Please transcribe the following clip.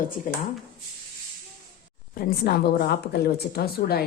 வச்சுக்கலாம். ஃப்ரெண்ட்ஸ், நாம் ஒரு ஆப்புக்கல் வச்சுட்டோம். சூடாக.